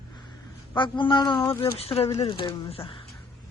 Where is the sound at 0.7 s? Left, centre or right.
Centre.